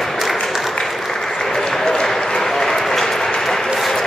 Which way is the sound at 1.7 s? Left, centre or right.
Centre.